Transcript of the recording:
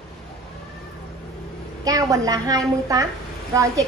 Cao mình là 28. Rồi chị.